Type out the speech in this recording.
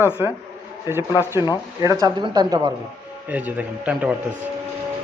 আছে, এই যে প্লাস চিহ্ন, এটা চাপ দিবেন, টাইমটা বাড়বে। এই যে দেখেন টাইমটা বাড়তেছে।